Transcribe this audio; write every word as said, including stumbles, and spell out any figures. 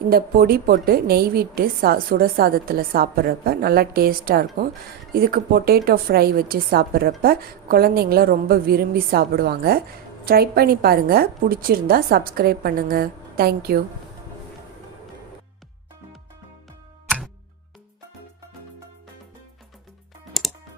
இந்த பொடி போட்டு நெய் விட்டு சா சுட சாதத்தில் சாப்பிட்றப்ப நல்லா டேஸ்ட்டாக இருக்கும். இதுக்கு பொட்டேட்டோ ஃப்ரை வச்சு சாப்பிட்றப்ப குழந்தைங்கள ரொம்ப விரும்பி சாப்பிடுவாங்க. ட்ரை பண்ணி பாருங்கள். பிடிச்சிருந்தா சப்ஸ்கிரைப் பண்ணுங்கள். Thank you.